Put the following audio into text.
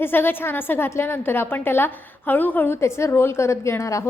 हे सगळं छान असं घातल्यानंतर आपण त्याला हळूहळू त्याचे रोल करत घेणार आहोत.